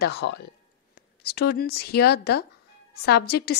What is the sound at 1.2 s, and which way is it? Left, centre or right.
Speech, left.